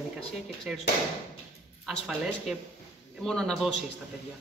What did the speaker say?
Διαδικασία και ξέρεις ότι είναι ασφαλές και μόνο να δώσεις στα παιδιά.